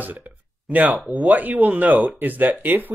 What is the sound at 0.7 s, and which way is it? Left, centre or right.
Speech, right.